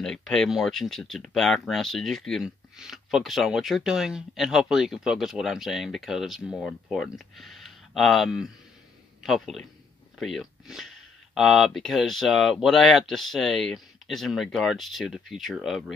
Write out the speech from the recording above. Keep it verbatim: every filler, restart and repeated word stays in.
To pay more attention to the background so you can focus on what you're doing, and hopefully you can focus what I'm saying because it's more important. Um, hopefully for you. Uh, because uh, what I have to say is in regards to the future of